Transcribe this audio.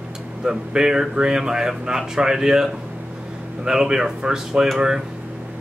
The Bear Graham I have not tried yet, and that'll be our first flavor.